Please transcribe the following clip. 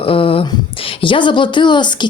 Я заплатила скільки?